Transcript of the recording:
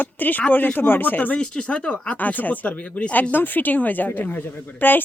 36 পর্যন্ত body size. Stitch হয় তো, 38 পড়তে পারবে একবার। একদম ফিটিং হয়ে যাবে। ফিটিং হয়ে যাবে একবারে। প্রাইস।